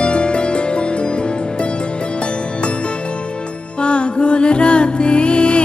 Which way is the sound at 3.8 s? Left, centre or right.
Left.